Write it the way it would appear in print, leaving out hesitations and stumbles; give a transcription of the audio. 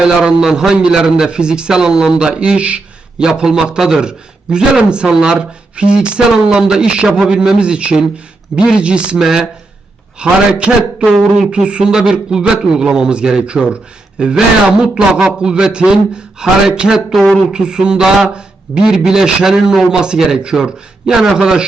Olaylarından hangilerinde fiziksel anlamda iş yapılmaktadır? Güzel insanlar, fiziksel anlamda iş yapabilmemiz için bir cisme hareket doğrultusunda bir kuvvet uygulamamız gerekiyor. Veya mutlaka kuvvetin hareket doğrultusunda bir bileşenin olması gerekiyor. Yani arkadaşlar,